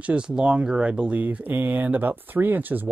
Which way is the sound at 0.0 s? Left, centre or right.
Right.